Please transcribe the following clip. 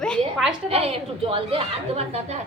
পায়েসটা একটু জল দে, হাত দেবার দাদা।